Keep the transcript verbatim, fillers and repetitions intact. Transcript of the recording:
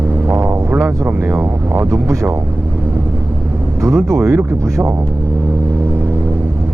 아, 혼란스럽네요. 아, 눈부셔. 눈은 또 왜 이렇게 부셔?